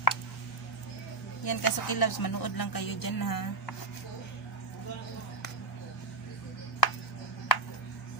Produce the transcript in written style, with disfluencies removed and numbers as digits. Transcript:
Yan, Kasuki Loves, manood lang kayo dyan ha.